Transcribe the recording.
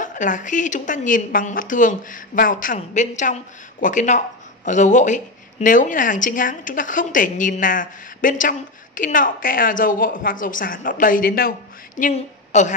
Là khi chúng ta nhìn bằng mắt thường vào thẳng bên trong của cái nọ dầu gội ấy, nếu như là hàng chính hãng chúng ta không thể nhìn là bên trong cái nọ cái dầu gội hoặc dầu xả nó đầy đến đâu, nhưng ở hàng.